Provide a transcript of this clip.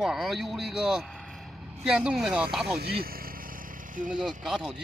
网上有那个电动那个打草机，就那个割草机。